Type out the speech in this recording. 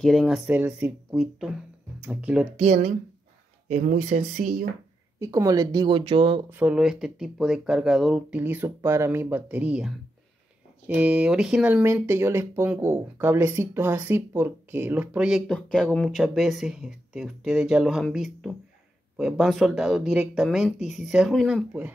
Quieren hacer el circuito, aquí lo tienen. Es muy sencillo. Y como les digo, yo solo este tipo de cargador utilizo para mi batería. Originalmente yo les pongo cablecitos así porque los proyectos que hago muchas veces, ustedes ya los han visto, pues van soldados directamente y si se arruinan, pues.